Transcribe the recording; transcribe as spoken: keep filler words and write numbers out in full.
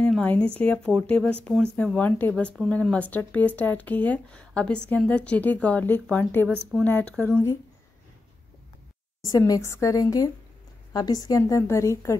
मैंने मायोनीज लिया four table spoon, इसमें one table spoon मैंने mustard paste add की है। अब इसके अंदर chilli garlic one tablespoon add करूँगी। इसे मिक्स करेंगे। अब इसके अंदर बारीक।